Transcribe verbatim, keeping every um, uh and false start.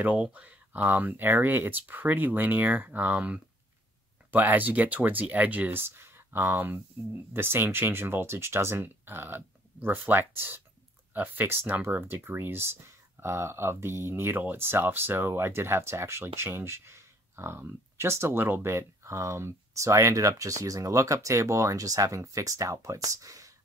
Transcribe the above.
Middle um, area, it's pretty linear, um, but as you get towards the edges, um, the same change in voltage doesn't uh, reflect a fixed number of degrees uh, of the needle itself. So I did have to actually change um, just a little bit. Um, so I ended up just using a lookup table and just having fixed outputs.